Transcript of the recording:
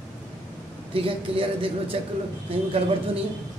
ठीक है, क्लियर है, देख लो, चेक कर लो, कहीं भी गड़बड़ तो नहीं है।